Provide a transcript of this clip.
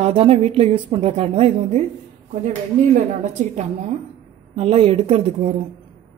சாதாரண வீட்டில் யூஸ் பண்ணுற கரண்டி தான். இது வந்து கொஞ்சம் வெந்நீரில் நனைச்சிக்கிட்டோம்னா நல்லா எடுக்கிறதுக்கு வரும்.